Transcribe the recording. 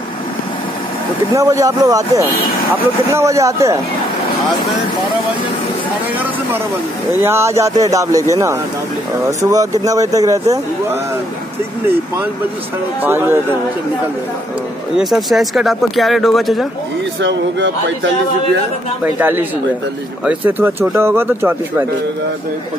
तो कितना बजे आप लोग आते हैं? आप लोग कितना बजे आते हैं? आते हैं 12 बजे, 11:30 से 12 बजे। यहाँ आ जाते हैं डाब लेके ना। और सुबह कितना बजे तक रहते हैं? सुबह ठीक नहीं, 5 बजे, 5 बजे तक निकल जाएगा। ये सब साइज का आपका क्या रेट होगा चाचा? ये सब हो गया 45 रुपया। 45 रुपया। और इससे थोड़ा छोटा होगा तो 34-35।